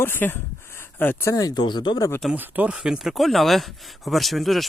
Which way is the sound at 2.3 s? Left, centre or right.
Right.